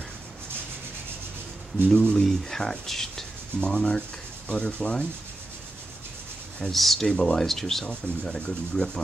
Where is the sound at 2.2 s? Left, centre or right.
Centre.